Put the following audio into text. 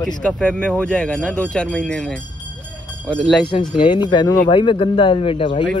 किसका फेब में हो जाएगा ना 2-4 महीने में। और लाइसेंस नहीं है, ये नहीं पहनूंगा भाई मैं, गंदा हेलमेट है भाई।